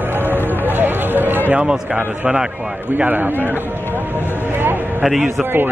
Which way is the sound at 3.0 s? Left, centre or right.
Right.